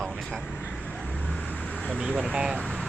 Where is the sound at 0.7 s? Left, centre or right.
Left.